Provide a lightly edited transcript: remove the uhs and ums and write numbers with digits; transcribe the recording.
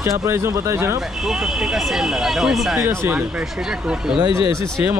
क्या प्राइस में बताए जनाब? 250 का सेल लगा। 250 का सेल है। तो गाइस ऐसी सेम।